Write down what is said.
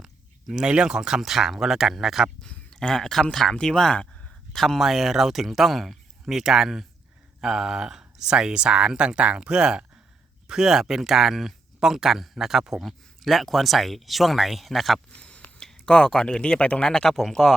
ในเรื่องของคำถามก็แล้วกันนะครับ นะฮะคำถามที่ว่า ทำไมเราถึงต้องมีการ ใส่สารต่างๆเพื่อเป็นการป้องกันนะครับผมและควรใส่ช่วงไหนนะครับ ก็ก่อนอื่นที่จะไปตรงนั้นนะครับ ผมก็